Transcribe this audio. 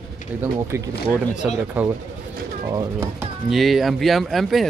एकदम ओके की रिपोर्ट में सब रखा हुआ है। और ये एम पे।